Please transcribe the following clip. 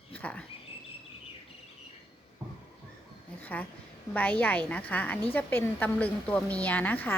ค่ะ นะคะใบใหญ่นะคะ อันนี้จะเป็นตำลึงตัวเมียนะคะ